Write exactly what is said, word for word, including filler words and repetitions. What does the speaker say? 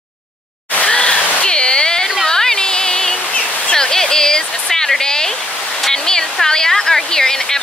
Good morning! So it is a Saturday, and me and Natalia are here in